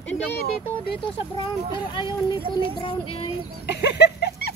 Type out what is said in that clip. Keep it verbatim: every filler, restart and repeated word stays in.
Hindi, dito, dito sa brown. Pero ayaw nito ni brown eh.